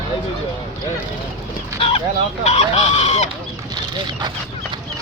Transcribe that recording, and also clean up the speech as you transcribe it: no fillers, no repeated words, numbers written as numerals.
Gel Hakan gel.